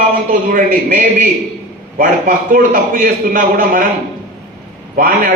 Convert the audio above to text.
భావంతో చూడండి. మేబీ వాడు పక్కోడు తప్పు చేస్తున్నా కూడా మనం వాడిని.